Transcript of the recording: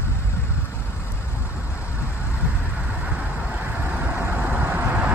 (no speech)